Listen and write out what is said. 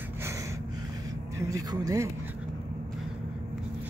Really cool day.